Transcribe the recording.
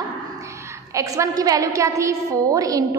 X1 की value क्या थी, 4 इंटू।